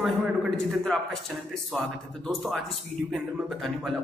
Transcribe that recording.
मैं हूं एडवोकेट जितेंद्र, आपका इस चैनल पे स्वागत है। तो दोस्तों आज इस वीडियो के अंदर मैं बताने वाला